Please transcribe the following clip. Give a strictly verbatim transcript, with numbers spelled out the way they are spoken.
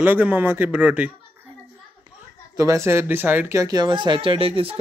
लोगे मामा की रोटी? तो वैसे डिसाइड क्या किया हुआ सैटरडे किसका?